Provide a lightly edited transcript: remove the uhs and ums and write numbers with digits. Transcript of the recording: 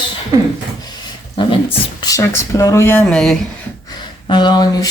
No więc przeeksplorujemy. Ale on już